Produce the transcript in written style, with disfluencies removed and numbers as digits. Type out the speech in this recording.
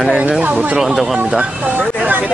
안에는 못 들어간다고 합니다.